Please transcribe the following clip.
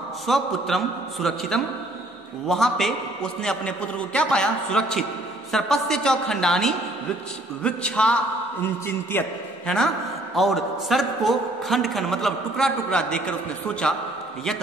स्वपुत्रम सुरक्षितम, वहां पे उसने अपने पुत्र को क्या पाया? सुरक्षित। सर्पस्य च खंडानी वीक्षा चिंतियत, है ना, और सर्प को खंड खंड मतलब टुकड़ा टुकड़ा देखकर उसने सोचा, यत।